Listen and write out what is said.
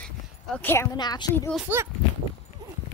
Okay, I'm gonna actually do a flip.